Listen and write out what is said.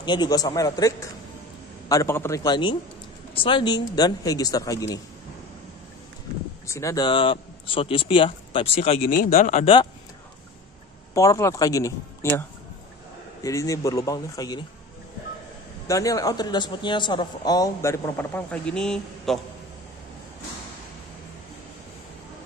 Ini juga sama elektrik, ada pengaturan reclining, sliding, dan register kayak gini. Di sini ada slot USB ya, Type C kayak gini, dan ada power light kayak gini ya. Jadi ini berlubang nih kayak gini. Dan ini layout dari dashboardnya secara overall dari penumpang depan kayak gini tuh.